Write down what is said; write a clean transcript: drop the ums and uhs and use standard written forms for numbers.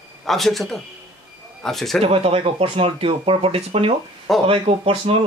आवश्यक छ त? आवश्यक छैन। तपाईँको पर्सनल त्यो प्रपर्टी पनि हो, तपाईँको पर्सनल।